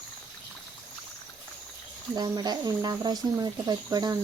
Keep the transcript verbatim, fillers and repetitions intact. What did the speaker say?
ഇത് നമ്മുടെ രണ്ടാം പ്രാവശ്യം നമ്മളിട്ട പരിപ്പുവട.